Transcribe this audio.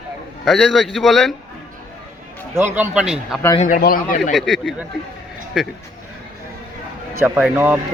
রাজেশ ভাই কিছু বলেন। ঢোল কোম্পানি আপনার এখানকার ভলান্টিয়ার নাই। চাঁপাই নবাব।